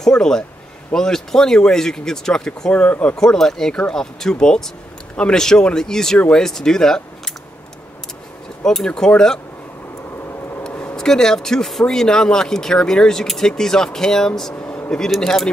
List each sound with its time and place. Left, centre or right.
0.0 s speech: centre
2.7 s speech: left
3.2 s speech: centre
8.6 s speech: centre
10.7 s a sound: left
11.0 s speech: centre